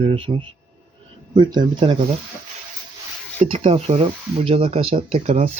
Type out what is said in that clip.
Görüyorsunuz. Bu yükleme bitene kadar. Bittikten sonra bu cihaz arkadaşlar tekrardan.